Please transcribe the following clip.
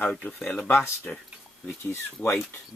out of alabaster, which is white.